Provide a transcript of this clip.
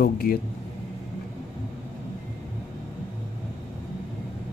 Dugyot.